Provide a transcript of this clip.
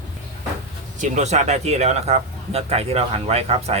ชิมรสชาติได้ที่แล้วนะครับ เนื้อไก่ที่เราหั่นไว้ครับใส่